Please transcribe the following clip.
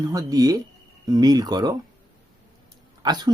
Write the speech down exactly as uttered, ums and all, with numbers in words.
দিয়ে মিল করো। আসুন।